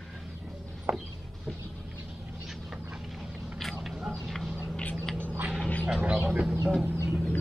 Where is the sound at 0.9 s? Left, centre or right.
Right.